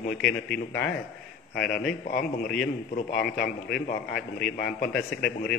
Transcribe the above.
មួយគេនៅទីនោះដែរ។ ហើយដល់នេះព្រះអង្គបង្រៀន ព្រោះព្រះអង្គចង់បង្រៀន ព្រះអង្គអាចបង្រៀនបាន ប៉ុន្តែសេចក្តីបង្រៀន